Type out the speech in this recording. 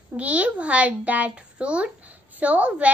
Give her that fruit. So